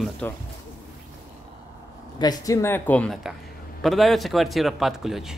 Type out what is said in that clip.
Гостиная комната. Продается квартира под ключ.